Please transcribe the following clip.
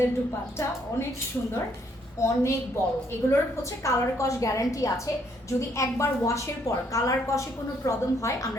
দুপাট্টা অনেক সুন্দর, অনেক বড়। এগুলোর হচ্ছে কালার কস গ্যারান্টি আছে। যদি একবার ওয়াশের পর কালার কষে কোনো প্রবলেম হয়, আমরা